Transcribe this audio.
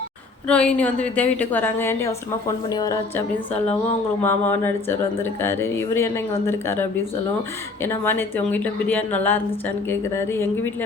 ரோஹிணி வந்து வித்யா வீட்டுக்கு வராங்க. ஏன்டி அவசரமாக ஃபோன் பண்ணி வர வச்சு அப்படின்னு சொல்லவும், உங்களுக்கு மாமாவை நடிச்சவர் வந்திருக்காரு, இவர் என்ன இங்கே வந்திருக்காரு அப்படின்னு சொல்லவும், என்னம்மா நேற்று உங்கள் வீட்டில் பிரியாணி நல்லா இருந்துச்சான்னு கேட்குறாரு. எங்கள் வீட்டில்.